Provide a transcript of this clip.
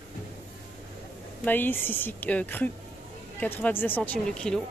Maïs ici cru, 99 centimes le kilo.